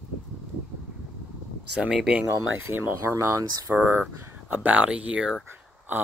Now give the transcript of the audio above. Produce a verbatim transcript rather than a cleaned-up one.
So me being on my female hormones for about a year,